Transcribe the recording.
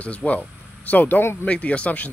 as well. So don't make the assumption.